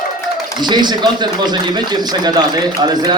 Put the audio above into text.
Dzisiejszy koncert może nie będzie przegadany, ale z